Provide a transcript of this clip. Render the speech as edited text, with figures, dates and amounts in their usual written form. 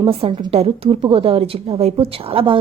Famous అంటుంటారు. తూర్పుగోదావరి జిల్లా వైపు చాలా బాగా.